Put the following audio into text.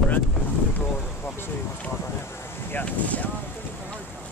Roller to Club C once Yeah.